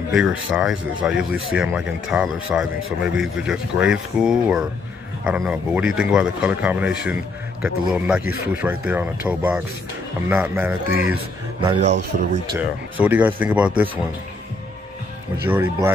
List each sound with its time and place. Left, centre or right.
0.1 s speech: centre
11.6 s a man's voice: centre
12.5 s speech: centre
15.4 s speech: centre